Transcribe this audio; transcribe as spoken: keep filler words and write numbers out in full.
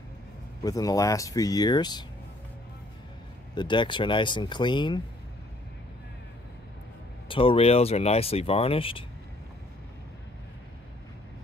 within the last few years. The decks are nice and clean. Toe rails are nicely varnished.